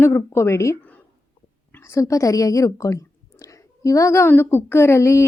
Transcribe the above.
ರುಬ್ಕೋಬೇಡಿ, ಸ್ವಲ್ಪ ತರಿಯಾಗಿ ರುಬ್ಕೊಳ್ಳಿ. ಇವಾಗ ಒಂದು ಕುಕ್ಕರಲ್ಲಿ.